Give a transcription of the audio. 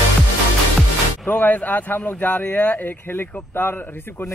तो गाइस आज हम लोग जा रहे हैं एक हेलीकॉप्टर रिसीव करने।